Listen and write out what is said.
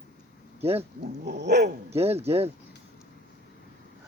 Gel. Gel gel.